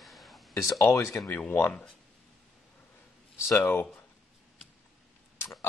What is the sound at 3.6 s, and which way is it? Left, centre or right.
Speech, left.